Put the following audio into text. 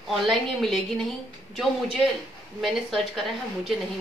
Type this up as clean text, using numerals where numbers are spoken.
Online ये मिलेगी नहीं, जो मैंने सर्च करा है मुझे नहीं।